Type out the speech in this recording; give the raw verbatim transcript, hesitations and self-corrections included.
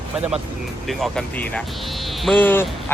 ไม่ได้มาดึงออกทันทีนะ มือ